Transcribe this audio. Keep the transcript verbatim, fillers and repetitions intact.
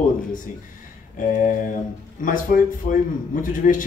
Assim. É, mas foi, foi muito divertido.